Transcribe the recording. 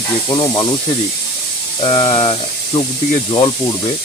যে কোনো মানুষেরই চোখ দিকে জল পড়বে।